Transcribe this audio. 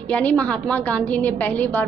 यानी महात्मा गांधी ने पहली बार।